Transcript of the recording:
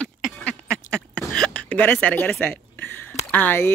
Agora é sério, agora é sério. Aí.